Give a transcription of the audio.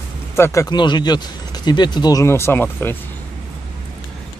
Так как нож идет к тебе, ты должен его сам открыть.